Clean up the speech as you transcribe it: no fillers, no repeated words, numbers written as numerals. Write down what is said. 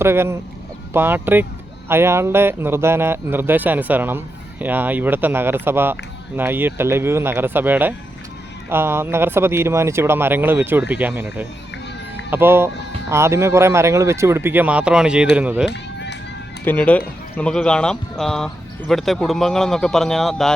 Patrick അയാളുടെ നിർദ്ദേശാനുസരണം ഇവിടുത്തെ നഗരസഭ, ഈ ടെൽ അവീവ് നഗരസഭ തീരുമാനിച്ച് ഇവിടെ മരങ്ങൾ വെച്ച് പിടിപ്പിക്കാൻ വേണ്ടിയിട്ട്. അപ്പോൾ ആദ്യമേ കുറേ മരങ്ങൾ വെച്ച് പിടിപ്പിക്കുക മാത്രമാണ് ചെയ്തിരുന്നത്. പിന്നീട് നമുക്ക് കാണാം, ഇവിടുത്തെ കുടുംബങ്ങളെന്നൊക്കെ പറഞ്ഞാൽ.